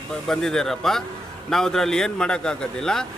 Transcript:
ಬಂದಿದ್ದೀರಪ್ಪ, ನಾವು ಅದರಲ್ಲಿ ಏನು ಮಾಡೋಕ್ಕಾಗೋದಿಲ್ಲ.